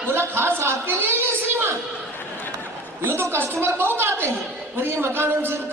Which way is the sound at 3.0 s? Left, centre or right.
Right.